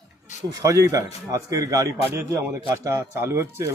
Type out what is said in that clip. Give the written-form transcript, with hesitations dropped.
খুব সহযোগিতায় আজকের গাড়ি পাঠিয়েছে, আমাদের কাজটা চালু হচ্ছে।